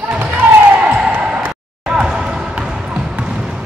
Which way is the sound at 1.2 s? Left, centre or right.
Right.